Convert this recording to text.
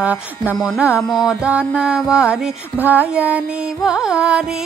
ನಮೋ ನಮೋ ದಾನವಾರಿ ಭಯ ನಿವಾರಿ.